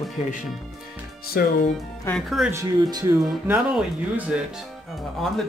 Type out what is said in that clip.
Application. So I encourage you to not only use it on the